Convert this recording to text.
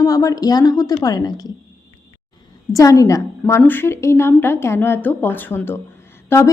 আবার ইয়ানা হতে পারে নাকি? জানি না মানুষের এই নামটা কেন এত পছন্দ। তবে।